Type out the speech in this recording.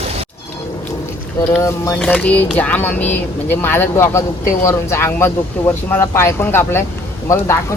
तर मंडळी, जाम आम्ही म्हणजे माझा डोका दुखते, वरून अंगमात दुखते, वर्षी माझा पाय पण कापलाय. तुम्हाला दाखव.